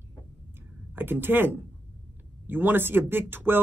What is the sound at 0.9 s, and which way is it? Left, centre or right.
Speech, right.